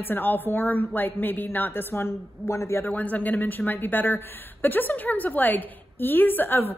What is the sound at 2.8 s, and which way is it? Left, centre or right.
A woman's voice, left.